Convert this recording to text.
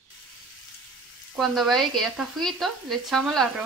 Cuando veáis que ya está frito, le echamos el arroz.